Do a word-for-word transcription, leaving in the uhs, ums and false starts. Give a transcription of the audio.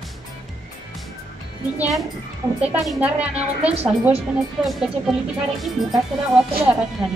Ziner, urtetan indarrean egon den salbuespenezko espetxe politikarekin bukatzera goazela erraten ari.